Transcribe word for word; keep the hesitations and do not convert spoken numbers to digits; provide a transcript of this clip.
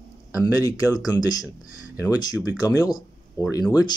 A medical condition in which you become ill or in which.